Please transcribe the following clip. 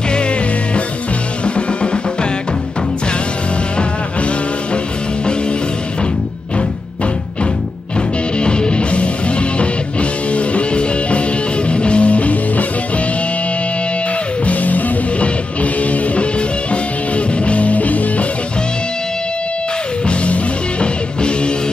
Can't turn back time.